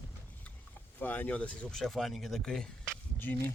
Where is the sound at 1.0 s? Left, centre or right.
Left.